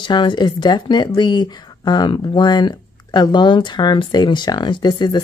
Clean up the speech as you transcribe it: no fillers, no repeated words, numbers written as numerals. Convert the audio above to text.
Challenge is definitely a long-term savings challenge. This is a